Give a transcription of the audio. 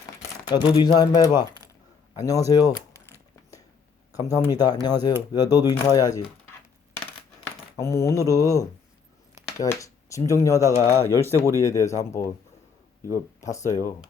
야, 너도 인사 한번 해봐. 안녕하세요. 감사합니다. 안녕하세요. 야, 너도 인사해야지. 아, 뭐 오늘은 제가 짐 정리하다가 열쇠고리에 대해서 한번 이거 봤어요.